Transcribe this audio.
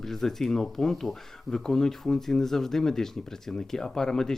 Мобілізаційного пункту виконують функції не завжди медичні працівники, а парамедичні.